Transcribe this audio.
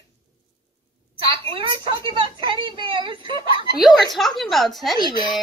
Talking. We were talking about teddy bears. You were talking about teddy bears.